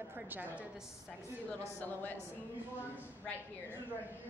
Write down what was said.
Projector, this sexy little silhouette scene right here.